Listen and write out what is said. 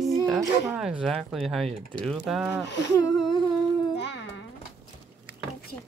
That's not exactly how you do that.